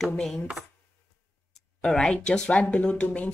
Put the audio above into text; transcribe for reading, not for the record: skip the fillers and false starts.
domains. All right, just right below domains,